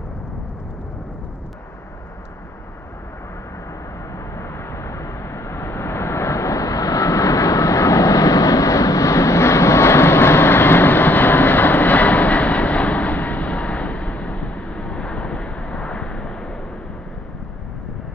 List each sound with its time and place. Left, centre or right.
4.4 s vehicle: left
4.9 s vehicle: left; by 14.3 s centre
14.3 s vehicle: left
14.6 s vehicle: centre